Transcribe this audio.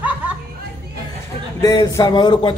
De El Salvador.